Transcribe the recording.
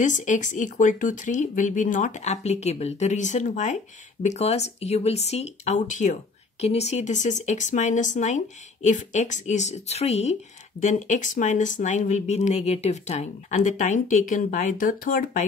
This x equal to 3 will be not applicable. The reason why? Because you will see out here. Can you see this is x minus 9? If x is 3, then x minus 9 will be negative time. And the time taken by the third pipe.